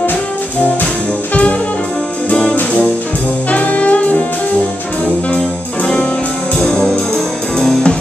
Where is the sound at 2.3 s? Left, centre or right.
Left.